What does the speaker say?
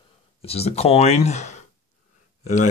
This is the coin. And I